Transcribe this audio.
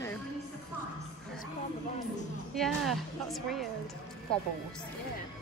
Yeah, that's weird. Bobbles. Yeah.